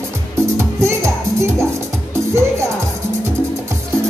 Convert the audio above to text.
Siga, siga, siga.